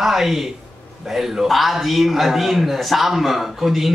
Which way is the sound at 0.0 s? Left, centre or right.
Centre.